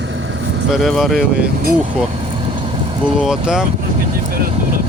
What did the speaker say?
Переварили вухо. Було отам. Трошки температура.